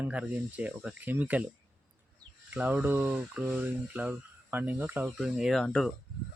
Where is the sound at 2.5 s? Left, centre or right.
Right.